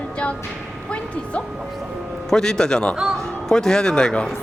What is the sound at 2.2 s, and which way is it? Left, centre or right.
Speech, centre.